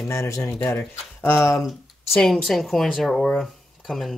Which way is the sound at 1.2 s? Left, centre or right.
Left.